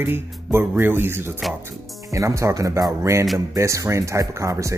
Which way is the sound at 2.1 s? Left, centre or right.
Right.